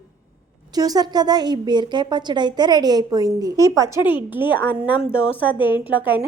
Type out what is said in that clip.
చూసారు కదా, ఈ బీరకాయ పచ్చడి అయితే రెడీ అయిపోయింది. ఈ పచ్చడి ఇడ్లీ, అన్నం, దోశ దేంట్లోకైనా.